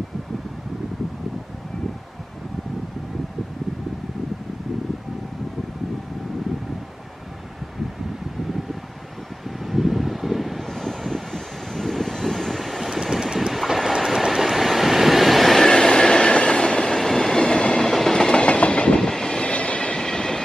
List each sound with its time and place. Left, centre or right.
9.7 s wind: centre
10.6 s vehicle: centre
13.0 s vehicle: centre
14.0 s train: centre
15.6 s train: centre
17.4 s train: left
19.0 s train: centre